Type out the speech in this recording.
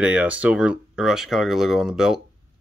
A silver Chicago logo on the belt.